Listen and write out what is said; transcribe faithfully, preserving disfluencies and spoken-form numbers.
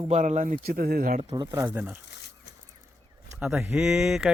बाराला निश्चितच हे झाड थोडं त्रास देणार. आता हे काय.